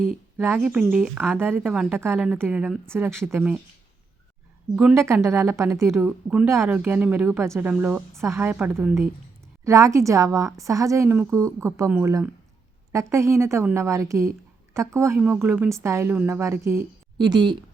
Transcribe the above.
రాగి పిండి ఆధారిత వంటకాలను తినడం సురక్షితమే. గుండె కండరాల పనితీరు, గుండె ఆరోగ్యాన్ని మెరుగుపరచడంలో సహాయపడుతుంది. రాగి జావా సహజ ఇనుముకు గొప్ప మూలం. రక్తహీనత ఉన్నవారికి, తక్కువ హిమోగ్లోబిన్ స్థాయిలు ఉన్నవారికి ఇది.